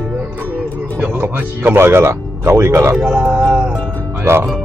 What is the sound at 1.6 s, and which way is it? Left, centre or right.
Speech, right.